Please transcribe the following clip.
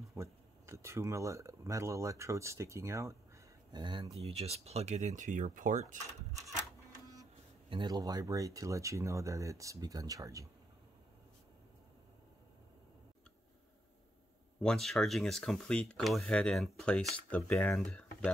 With the two metal electrodes sticking out, and you just plug it into your port and it'll vibrate to let you know that it's begun charging. Once charging is complete, go ahead and place the band back.